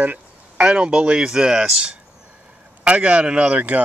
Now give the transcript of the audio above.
And I don't believe this. I got another gun.